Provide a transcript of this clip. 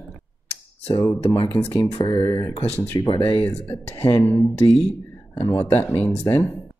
So the marking scheme for question 3 part A is a 10D, and what that means then